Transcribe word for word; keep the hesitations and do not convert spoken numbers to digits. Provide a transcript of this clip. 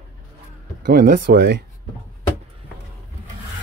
Going this way.